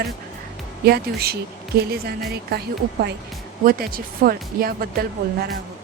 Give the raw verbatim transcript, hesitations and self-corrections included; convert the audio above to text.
या दिवशी केले जाणारे काही उपाय व त्याचे फळ याबद्दल बोलणार आहोत.